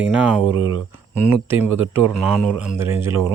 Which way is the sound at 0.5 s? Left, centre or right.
Right.